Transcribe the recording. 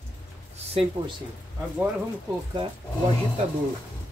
100%. Agora vamos colocar o agitador.